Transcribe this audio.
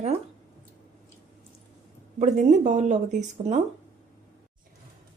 ఇప్పుడు దీన్ని బౌల్లోకి తీసుకుందాం.